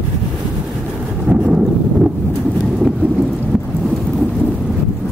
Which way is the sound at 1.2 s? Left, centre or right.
Centre.